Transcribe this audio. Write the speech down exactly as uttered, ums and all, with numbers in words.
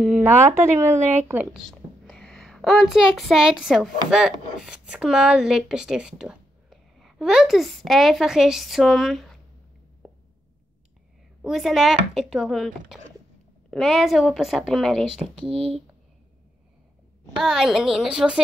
Nathalie Müller hat gewünscht. Und sie hat gesagt, ich soll fünfzig Mal Lippenstift tun. Weil das einfach ist zum rausnehmen, ich tue hundert. Mas eu vou passar primeiro este aqui. Ai, meninas, vocês.